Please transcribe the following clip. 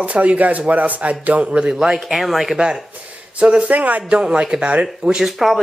I'll tell you guys what else I don't really like and like about it. So the thing I don't like about it, which is probably